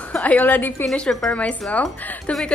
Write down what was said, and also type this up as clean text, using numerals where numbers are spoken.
I already finished prepare myself to be.